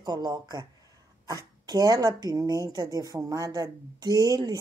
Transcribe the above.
Coloca aquela pimenta defumada deliciosa.